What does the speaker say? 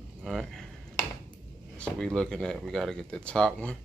All right. So we looking at, we got to get the top one.